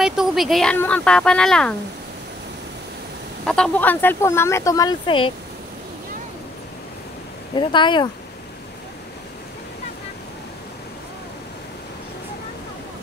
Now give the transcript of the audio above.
May tubig, hayaan mo ang papa na lang. Tatakbo ka ang cellphone, mamaya tumalsik. Dito tayo.